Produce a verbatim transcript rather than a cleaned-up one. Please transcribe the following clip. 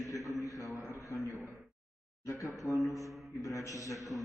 Świętego Michała Archanioła, dla kapłanów i braci zakonnych.